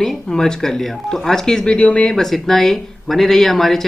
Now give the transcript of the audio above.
मर्ज कर लिया। तो आज की इस वीडियो में बस इतना ही। बने रहिए हमारे।